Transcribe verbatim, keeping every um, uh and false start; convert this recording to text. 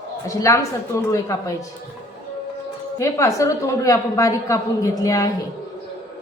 असे लांबसर तोंडुळे कापायचे. हे पहा, सर्व तोंडुळे आपण बारीक कापून घेतले आहे.